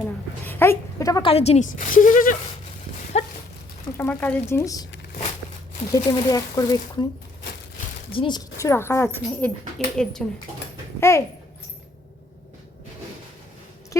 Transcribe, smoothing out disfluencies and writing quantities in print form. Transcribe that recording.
না। এই, এটা আমার কাজের জিনিস। ছি, ছি, ছি, ছি। হাট, এটা আমার কাজের জিনিস। ঘেটে মেটে এক করবে এক্ষুনি। জিনিস কিচ্ছু রাখা যাচ্ছে না এর জন্য। এই। কি?